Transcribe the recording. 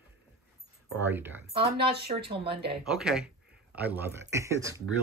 Or are you done? I'm not sure till Monday. Okay. I love it. It's really